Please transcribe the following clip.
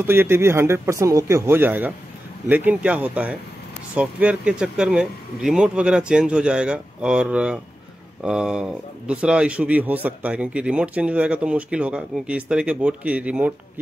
तो ये TV 100% okay हो जाएगा, लेकिन क्या होता है सॉफ्टवेयर के चक्कर में रिमोट वगैरह चेंज हो जाएगा और दूसरा इशू भी हो सकता है, क्योंकि रिमोट चेंज हो जाएगा तो मुश्किल होगा, क्योंकि इस तरह के बोर्ड की रिमोट की।